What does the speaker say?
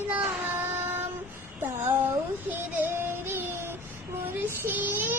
নাম, তাওহীদেরই মুর্শিদ।